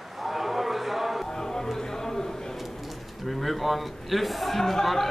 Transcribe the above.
Then we move on. If you have got